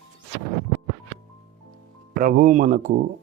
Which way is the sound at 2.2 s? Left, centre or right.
Right.